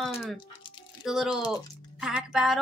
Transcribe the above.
The little pack battle.